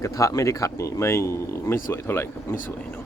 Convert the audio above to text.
กระทะไม่ได้ขัดนี่ไม่สวยเท่าไหร่ครับไม่สวยเนาะ